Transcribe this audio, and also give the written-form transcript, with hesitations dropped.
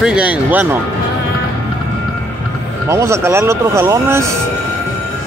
Free games, bueno. Vamos a calarle otros jalones.